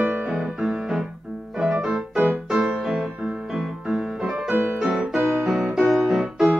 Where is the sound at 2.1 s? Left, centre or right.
Right.